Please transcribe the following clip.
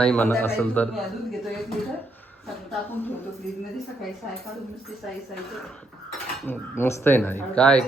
नाही म्हणा असेल तर. दूध घेतो 1 लिटर, सगळं टाकून ठेवतो फ्रीज मध्ये. सकाळी साय काढून नुसती साई साई. मस्त आहे ना काय.